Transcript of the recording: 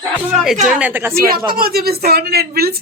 ఇది చూడండి ఎంత కష్టం. చూపిస్తామని నేను పిలిచి.